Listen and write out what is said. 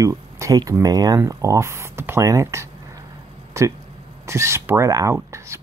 Take man off the planet, to spread out.